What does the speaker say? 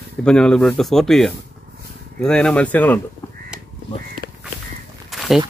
ഇപ്പം ഞങ്ങൾ ഇവിടെ ഇട്ട് സോർട്ട് ചെയ്യുകയാണ്. വിവിധ ഇനം മത്സ്യങ്ങളുണ്ട്.